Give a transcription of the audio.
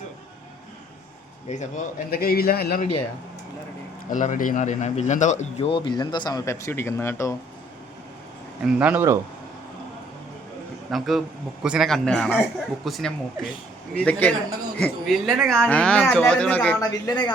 Guys, അപ്പോൾ എന്തൊക്കെ ഇല്ല, എല്ലാം റെഡിയായോ? എല്ലാം റെഡി ആയിന്ന് അറിയണേ. ബില്ലെന്താ? അയ്യോ, ബില്ലെന്താ സമയം പെപ്സി കുടിക്കുന്നത് കേട്ടോ. എന്താണ് ബ്രോ? നമുക്ക് ബുക്കൂസിനെ കണ്ണ് കാണാം, ബുക്കൂസിനെ മൂക്ക്, ഇതൊക്കെ. വില്ലനെ. ആ, ചോദ്യങ്ങളൊക്കെ. വില്ലനെ.